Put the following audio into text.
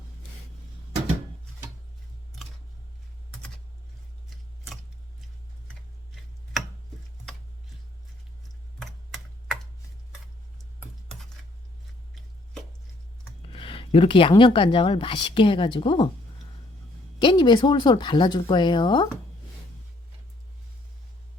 이렇게 양념간장을 맛있게 해가지고 깻잎에 솔솔 발라줄 거예요.